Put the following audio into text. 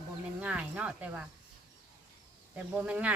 บ่แม่นง่ายเนาะแต่บ่แม่นง่าย